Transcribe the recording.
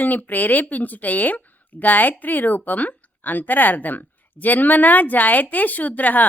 ప్రేరేపించుటయే గాయత్రి రూపం అంతరార్థం. జన్మనా జాయతే శూద్రః.